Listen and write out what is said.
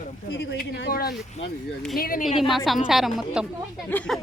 ఇది మా సంసారం మొత్తం.